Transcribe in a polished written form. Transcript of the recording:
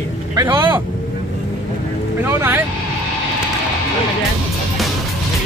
ไปโทรไหน